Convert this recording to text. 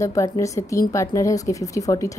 Partner से 3 partner है उसके 50 40।